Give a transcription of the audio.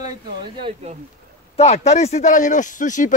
Nedělej to. Tak, tady si teda někdo suší.